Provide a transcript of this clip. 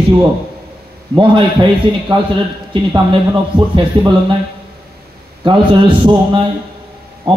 O mohai khai chini cultural chini tamnai bono food festival wngnai, cultural show wngnai.